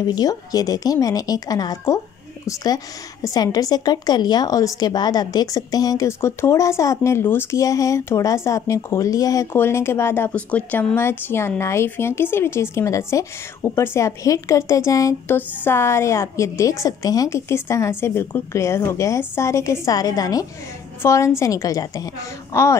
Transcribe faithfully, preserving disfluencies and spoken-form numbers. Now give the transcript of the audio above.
Video. ये देखें, मैंने एक अनार को उसका सेंटर से कट कर लिया और उसके बाद आप देख सकते हैं कि उसको थोड़ा सा आपने लूज़ किया है, थोड़ा सा आपने खोल लिया है। खोलने के बाद आप उसको चम्मच या नाइफ़ या किसी भी चीज़ की मदद से ऊपर से आप हिट करते जाएं तो सारे आप ये देख सकते हैं कि किस तरह से बिल्कुल क्लियर हो गया है। सारे के सारे दाने फ़ौरन से निकल जाते हैं। और।